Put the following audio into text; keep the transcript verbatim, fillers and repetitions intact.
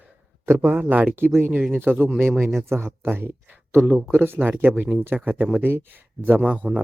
तर पहा, लाडकी बहीण योजनेचा जो मे महिन्याचा हप्ता आहे तो लवकरच लाडक्या बहिणींच्या खात्यामध्ये जमा होणार.